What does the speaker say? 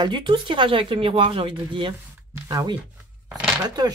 Pas du tout ce tirage avec le miroir, j'ai envie de vous dire. Ah oui, c'est patoche.